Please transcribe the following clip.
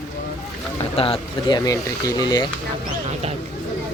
आता आतमध्ये आम्ही एंट्री केलेली आहे.